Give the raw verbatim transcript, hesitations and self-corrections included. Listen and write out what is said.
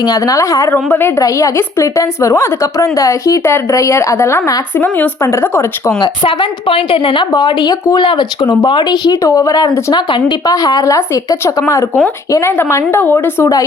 அதனால ஹேர் ரொம்பவே ட்ரை ஆகி ஸ்பிளிட்டன்ஸ் வரும். அதுக்கப்புறம் இந்த ஹீட்டர், ட்ரையர் அதெல்லாம் மேக்ஸிமம் யூஸ் பண்றதை குறைச்சிக்கோங்க. செவன்த் பாயிண்ட் என்னன்னா, பாடியை கூலாக வச்சுக்கணும். பாடி ஹீட் ஓவரா இருந்துச்சுன்னா கண்டிப்பா ஹேர் லாஸ் எக்கச்சக்கமா இருக்கும். ஏன்னா இந்த மண்டை ஓடு சூடாகி.